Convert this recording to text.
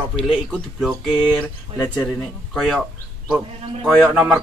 Profile iku diblokir. Lah jarene koyo nomor.